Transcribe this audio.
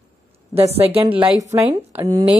The second lifeline.